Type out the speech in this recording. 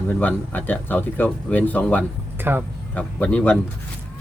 เว้นวันอาจจะเสาร์อาทิตย์ก็เว้น2 วัน ครับ ครับวันนี้วัน